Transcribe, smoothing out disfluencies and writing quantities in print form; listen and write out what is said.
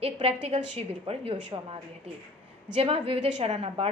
એક પ્રેક્ટિકલ શિબિર પણ યોજવામાં આવી હતી, જેમાં વિવિધ શાળાના બાળકો.